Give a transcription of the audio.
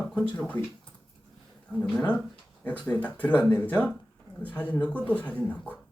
컨트롤 V 딱 넣으면은 X도에 딱 들어갔네요. 그죠? 그 사진 넣고 또 사진 넣고.